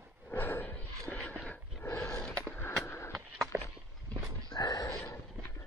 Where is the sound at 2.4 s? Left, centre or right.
Left.